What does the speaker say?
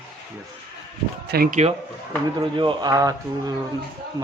Yes. Thank you. તો મિત્રો, જો આ હતું.